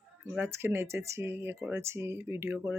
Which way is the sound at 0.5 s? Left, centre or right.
Right.